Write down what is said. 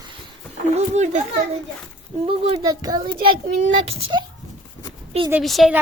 Bu burada kalacak. Bu burada kalacak minnak şey. Biz de bir şeyler.